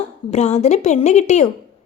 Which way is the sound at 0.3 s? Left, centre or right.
Left.